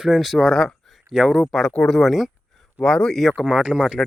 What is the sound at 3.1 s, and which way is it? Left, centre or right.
Speech, centre.